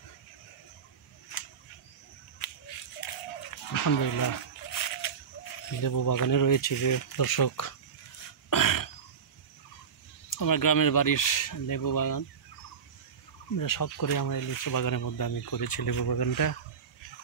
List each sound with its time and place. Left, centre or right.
3.4 s speech: left
8.5 s throat clearing: left
10.3 s speech: left
13.6 s speech: left